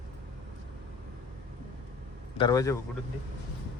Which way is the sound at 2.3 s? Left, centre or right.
Centre.